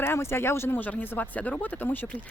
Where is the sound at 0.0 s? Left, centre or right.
Left.